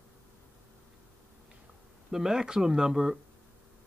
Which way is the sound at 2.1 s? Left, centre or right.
Centre.